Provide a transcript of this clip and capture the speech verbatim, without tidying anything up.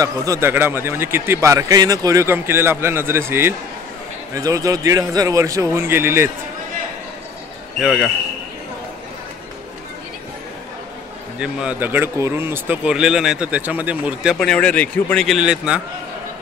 दाखवतो दगडामध्ये, म्हणजे किती बारकाईनं कोरीवकाम केलेलं आपल्या नजरेस येईल. आणि जवळजवळ दीड हजार वर्ष होऊन गेलेले आहेत. हे बघा, म्हणजे मग दगड कोरून नुसतं कोरलेलं नाही, तर त्याच्यामध्ये मूर्त्या पण एवढ्या रेखीवपणे केलेल्या आहेत ना.